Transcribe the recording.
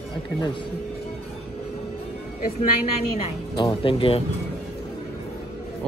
I cannot see. It's $9.99. Oh, thank you.